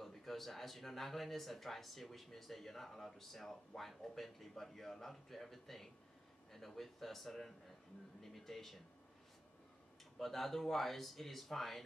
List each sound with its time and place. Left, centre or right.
0.0 s speech: centre
10.1 s speech: centre